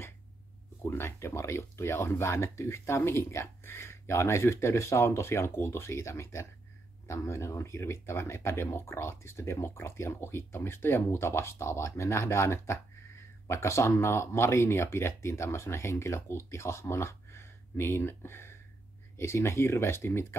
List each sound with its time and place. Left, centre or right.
0.8 s speech: left